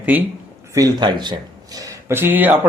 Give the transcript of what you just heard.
Feel થાય છે. પછી આપણે.